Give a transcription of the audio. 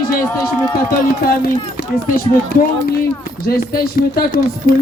Że jesteśmy katolikami, jesteśmy dumni, że jesteśmy taką wspólnotą.